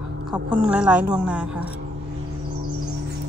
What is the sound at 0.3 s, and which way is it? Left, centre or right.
A woman's voice, centre.